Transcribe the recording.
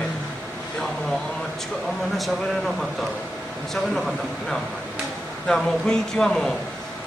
いや、もうあんまね、喋れなかったもんね、あんまり。だからもう雰囲気はもう。